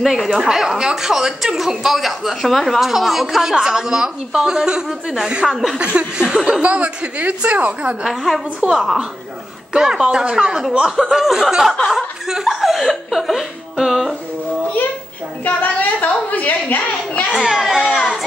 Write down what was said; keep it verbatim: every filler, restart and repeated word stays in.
那个就好了。没有，你要看我的正统包饺子。什么什么什么？我看看啊，你你包的是不是最难看的？我包的肯定是最好看的。哎，还不错啊，跟我包的差不多。嗯。你你看大哥都不行，你看你看。